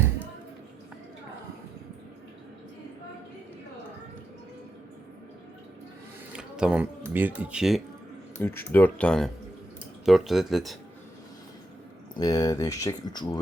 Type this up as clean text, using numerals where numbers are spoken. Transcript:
Tamam. 1, 2, 3, 4 tane. 4 adet led değişecek. 3 UV.